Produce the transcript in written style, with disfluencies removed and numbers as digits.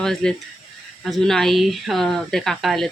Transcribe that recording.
वाजलेत. अजून आई, ते काका आलेत.